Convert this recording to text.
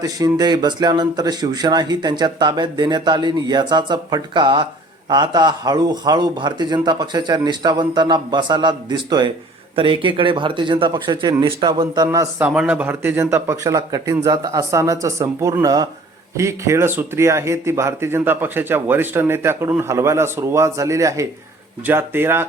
शिंदे बसल्यानंतर शिवसेना ही त्यांच्या ताब्यात देण्यात आली आणि याचाच फटका आता हळूहळू भारतीय जनता पक्षाच्या निष्ठावंतांना बसायला दिसतोय. तर एकीकडे भारतीय जनता पक्षाचे निष्ठावंतांना सामान्य भारतीय जनता पक्षाला कठीण जात असतानाच संपूर्ण ही खेळसूत्री आहे ती भारतीय जनता पक्षाच्या वरिष्ठ नेत्याकडून हलवायला सुरुवात झालेली आहे. ज्या 13